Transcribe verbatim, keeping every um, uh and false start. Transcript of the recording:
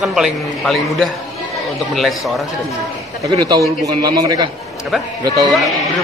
Kan paling paling mudah untuk menilai seseorang sih dari situ. Tapi udah tahu hubungan lama mereka? Apa? Udah tahu.